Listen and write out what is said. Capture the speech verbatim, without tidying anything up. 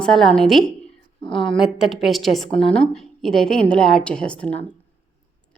మసాలా అనేది మెత్తటి పేస్ట్ చేసుకున్నాను. ఇదైతే ఇందులో యాడ్ చేసేస్తున్నాను.